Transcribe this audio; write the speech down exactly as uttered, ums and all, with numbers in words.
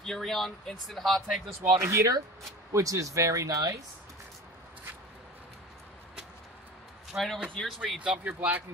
Furrion instant hot tankless water heater, which is very nice. Right over here is where you dump your black and